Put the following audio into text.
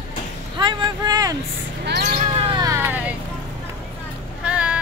Hi, my friends. Hi.